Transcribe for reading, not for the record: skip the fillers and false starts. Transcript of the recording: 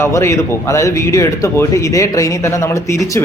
Cover ചെയ്ത് പോകും. അതായത് വീഡിയോ എടുത്ത് പോയിട്ട് ഇതേ ട്രെയിനിൽ തന്നെ നമ്മൾ തിരിച്ചു.